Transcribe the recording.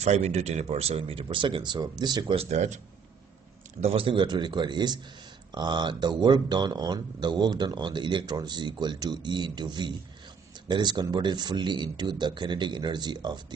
5 into 10 to the power 7 meter per second. So this requires that the first thing we have to require is the work done on the electrons is equal to E into V, that is converted fully into the kinetic energy of